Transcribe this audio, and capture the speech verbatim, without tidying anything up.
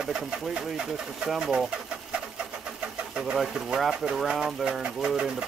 To completely disassemble so that I could wrap it around there and glue it into